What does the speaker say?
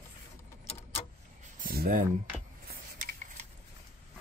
And then